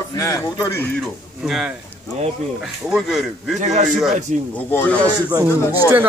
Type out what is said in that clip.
Filimu utori hero. Ukunzwere video. Ukuona. Tenga.